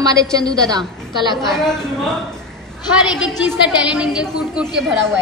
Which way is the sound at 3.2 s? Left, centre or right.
Centre.